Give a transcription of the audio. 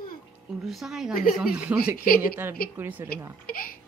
うるさいがね、そんなので急にやったらびっくりするな。